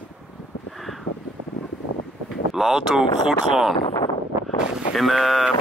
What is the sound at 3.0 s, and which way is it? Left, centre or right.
Speech, centre.